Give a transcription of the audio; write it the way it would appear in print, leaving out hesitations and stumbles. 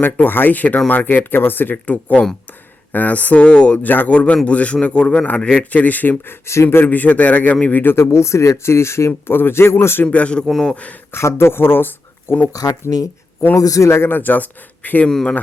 একটু হাই, সেটার market capacity একটু কম। সো যা করবেন বুঝে শুনে করবেন। আর red cherry শ্রিম্পের বিষয়তে এর আগে আমি ভিডিওতে বলছি, red cherry shrimp অথবা যে কোনো শ্রিম্পে আসলে কোনো খাদ্য খরচ, কোনো খাটনি, কোনো কিছুই লাগে না। জাস্ট মানে।